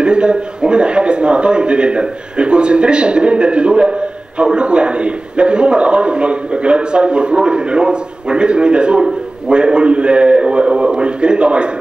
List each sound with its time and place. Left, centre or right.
0.0 s a man's voice: right